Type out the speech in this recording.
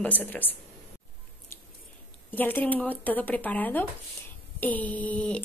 Vosotros. Ya lo tengo todo preparado.